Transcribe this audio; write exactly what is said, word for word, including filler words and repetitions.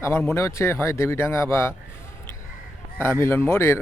আমার মনে হচ্ছে হয় দেবীডাঙ্গা বা মিলন মোড়। এর।